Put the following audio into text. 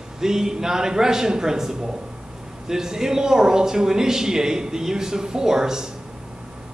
The non-aggression principle. It is immoral to initiate the use of force.